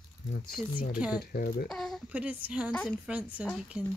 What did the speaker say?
That's not a good habit. Put his hands in front so he can.